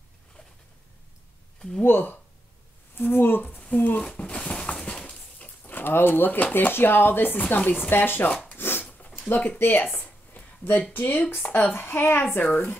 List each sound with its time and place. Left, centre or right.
1.9 s speech: left
3.4 s speech: left
4.2 s a sound: centre
5.7 s speech: left
8.5 s dog: left
9.6 s speech: left
10.0 s a sound: left
10.9 s speech: left
11.7 s speech: left
12.4 s speech: left